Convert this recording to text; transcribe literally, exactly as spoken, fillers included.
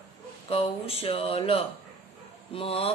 કૌશલ. મ.